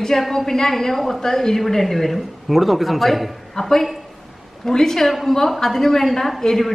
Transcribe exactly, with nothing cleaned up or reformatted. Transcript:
ചേർക്കുമ്പോൾ പിന്നെ അതിന് ഒത്ത എരിവിടേണ്ടി വരും. ഇങ്ങോട്ട് നോക്കി സംസാരിക്കും. അപ്പൊ പുളി ചേർക്കുമ്പോൾ അതിന് വേണ്ട എരിവ്.